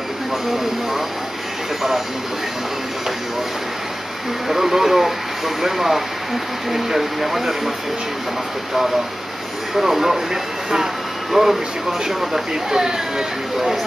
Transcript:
4 anni fa, separati, non divorzi, non sono divorzi. Però loro, il problema è che mia madre è rimasta incinta, mi aspettava. Però loro mi si conoscevano da piccoli, i miei genitori.